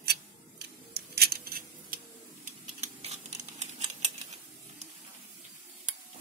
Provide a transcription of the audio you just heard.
(no speech)